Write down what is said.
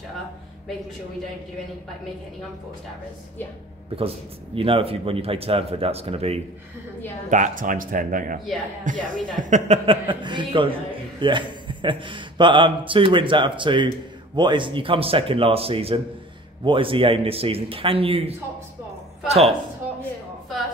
Making sure we don't do any, like, make any unforced errors. Yeah. Because you know, when you play Turnford, that's going to be that times 10, don't you? Yeah, we know. We know. Yeah. But 2 wins out of 2. You come second last season. What is the aim this season? Can you top spot? Top. Top spot. First.